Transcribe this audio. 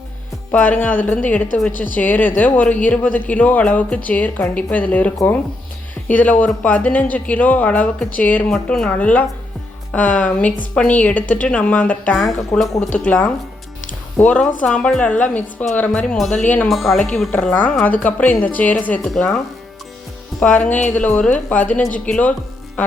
பாருங்கள், அதிலிருந்து எடுத்து வச்ச சேறு இது. ஒரு 20 கிலோ அளவுக்கு சேர் கண்டிப்பாக இதில் இருக்கும். இதில் ஒரு 15 கிலோ அளவுக்கு சேர் மட்டும் நல்லா மிக்ஸ் பண்ணி எடுத்துகிட்டு நம்ம அந்த டேங்க்குள்ளே கொடுத்துக்கலாம். உரம் சாம்பல் நல்லா மிக்ஸ் ஆகிற மாதிரி முதல்லயே நம்ம கலக்கி விட்டுறலாம். அதுக்கப்புறம் இந்த சேரை சேர்த்துக்கலாம். பாருங்கள், இதில் ஒரு 15 கிலோ.